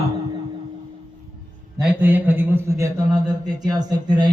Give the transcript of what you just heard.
नाही तर एखादी वस्तू देताना जर त्याची आसक्ती राहिली.